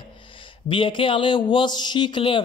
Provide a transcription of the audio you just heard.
B یەکەی ئەڵێ was she clever؟